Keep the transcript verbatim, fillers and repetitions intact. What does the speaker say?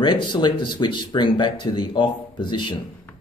Red selector switch spring back to the off position.